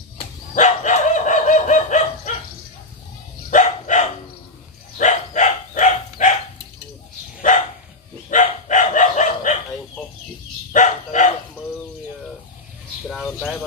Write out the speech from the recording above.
ឯងផុសទៅអ្នកមើលវាច្រើនដែរ។